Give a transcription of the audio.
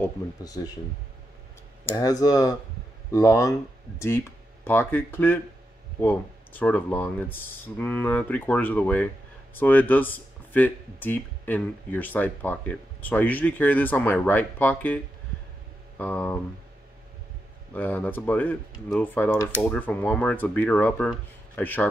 Open position. It has a long, deep pocket clip. Well, sort of long. It's 3/4 of the way. So it does fit deep in your side pocket. So I usually carry this on my right pocket. And that's about it. Little $5 folder from Walmart. It's a beater upper. I sharpen.